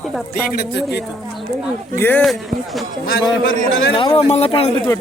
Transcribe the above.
बाप्पा मोरया, मंगलमूर्ती घे. मोरया आणि पुढच्या नाही बा, मला पाण्यात भीती वाटते.